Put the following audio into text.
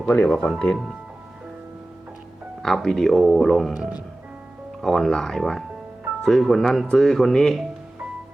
ก็เรียกว่าคอนเทนต์ อัพวิดีโอลง ออนไลน์ว่า ซื้อคนนั้นซื้อคนนี้